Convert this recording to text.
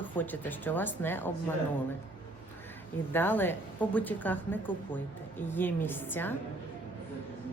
Хочете, що вас не обманули. І дали по бутіках не купуйте. Є місця.